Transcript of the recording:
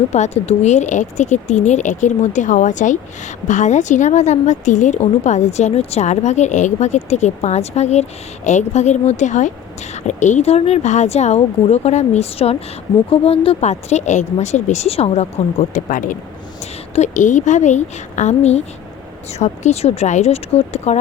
অনুপাত 2-এর 1 থেকে 3-এর 1-এর মধ্যে হওয়া চাই। ভাজা চীনাবাদাম বা তিলের অনুপাত যেন 4 ভাগের 1 ভাগের থেকে 5 ভাগের 1 ভাগের মধ্যে হয়। আর এই ধরনের ভাজা ও গুঁড়ো করা মিশ্রণ মুখবন্ধ পাত্রে 1 মাসের বেশি সংরক্ষণ করতে পারেন। তো এইভাবেই আমি সব কিছু ড্রাই রোস্ট করা।